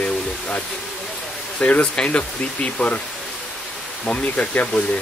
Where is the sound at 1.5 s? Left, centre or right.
Left.